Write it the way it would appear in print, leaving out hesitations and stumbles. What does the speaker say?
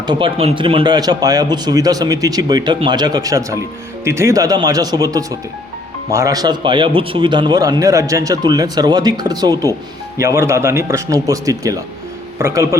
पाठोपाठ मंत्रिमंडळाच्या पायाभूत सुविधा समितीची बैठक माझ्या कक्षात झाली. तिथेही दादा माझ्यासोबतच होते. महाराष्ट्रात पायाभूत सुविधांवर अन्य राज्यांच्या तुलनेत सर्वाधिक खर्च होतो, यावर दादांनी प्रश्न उपस्थित केला. प्रकल्प.